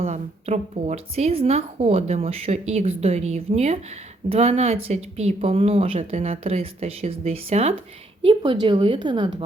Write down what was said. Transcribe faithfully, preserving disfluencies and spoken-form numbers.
Пропорції знаходимо, що х дорівнює дванадцять пі помножити на триста шістдесят і поділити на два.